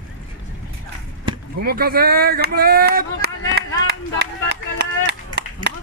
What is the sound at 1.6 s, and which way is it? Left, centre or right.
Speech, right.